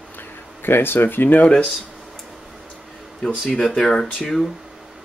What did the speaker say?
Okay, so if you notice, you'll see that there are two